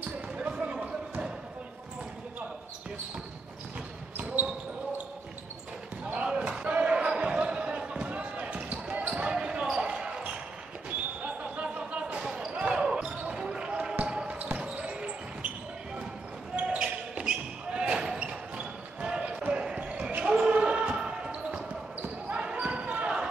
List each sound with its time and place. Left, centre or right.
0.5 s a sound: centre
4.2 s basketball bounce: right
6.1 s basketball bounce: centre
11.2 s basketball bounce: right
16.5 s basketball bounce: centre